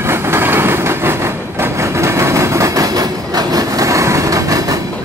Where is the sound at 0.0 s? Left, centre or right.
Right.